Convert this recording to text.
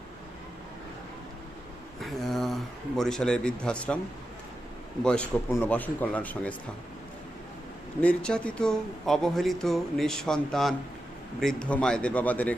বরিশালের বৃদ্ধাশ্রম, বয়স্ক পুনর্বাসন কল্যাণ সংস্থা। নির্যাতিত, অবহেলিত, নিঃসন্তান বৃদ্ধ মায়েদের বাবাদের।